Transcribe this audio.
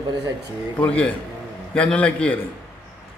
Por esa chica. ¿Por qué? No. Ya no la quieren.